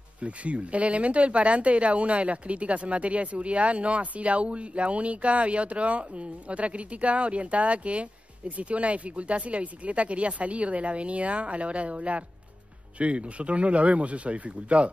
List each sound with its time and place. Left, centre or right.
0.2 s speech: right